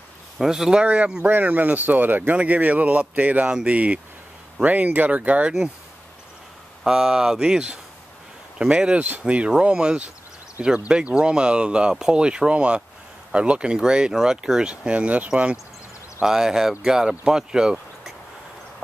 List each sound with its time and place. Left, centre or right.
0.4 s speech: centre
0.8 s speech: right
6.8 s speech: centre
14.9 s speech: right
16.3 s speech: centre